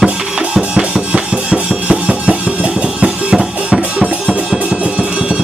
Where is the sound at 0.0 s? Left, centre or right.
Right.